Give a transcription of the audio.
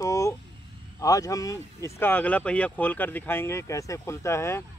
तो आज हम इसका अगला पहिया खोलकर दिखाएंगे कैसे खुलता है।